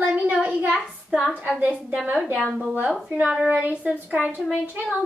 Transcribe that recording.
Let me know what you guys thought of this demo down below. If you're not already subscribed to my channel,